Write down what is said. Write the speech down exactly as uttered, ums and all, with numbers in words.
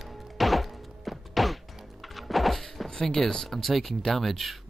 The thing is, I'm taking damage.